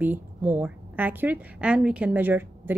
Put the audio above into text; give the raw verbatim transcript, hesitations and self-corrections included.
Be more accurate, and we can measure the.